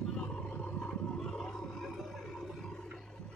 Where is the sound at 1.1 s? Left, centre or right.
Centre.